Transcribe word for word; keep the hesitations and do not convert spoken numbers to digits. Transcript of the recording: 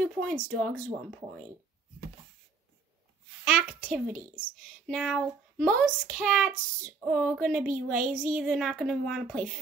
Two points, dogs one point. Activities. Now, most cats are gonna be lazy. They're not gonna wanna play.